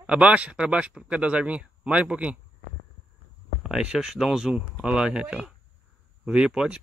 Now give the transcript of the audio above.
Abaixa, pra baixo, por causa das arvinhas. Mais um pouquinho. Aí, deixa eu dar um zoom. Olha lá, gente, ó. Veio, pode.